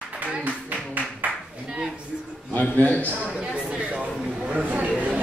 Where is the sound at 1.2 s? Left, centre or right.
Right.